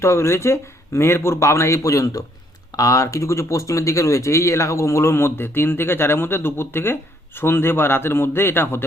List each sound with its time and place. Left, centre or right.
0.0 s speech: left